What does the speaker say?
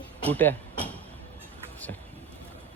कुठे आहे? चल.